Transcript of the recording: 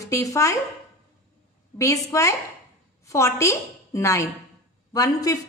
55, b square 49, 150.